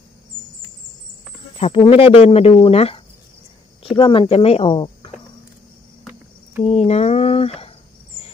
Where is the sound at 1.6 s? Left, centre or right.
Left.